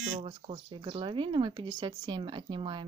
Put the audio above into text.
Лицевого скоса и горловины. Мы 57 отнимаем.